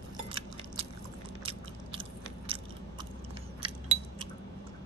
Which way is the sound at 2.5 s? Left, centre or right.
Centre.